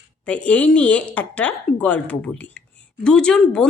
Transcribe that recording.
তাই এই নিয়ে একটা গল্প বলি। দুজন।